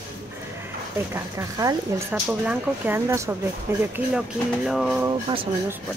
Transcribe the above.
El carcajal y el sapo blanco, que anda sobre medio kilo, kilo, más o menos por